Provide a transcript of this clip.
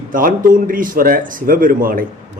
தான்தோன்றீஸ்வர சிவபெருமானை.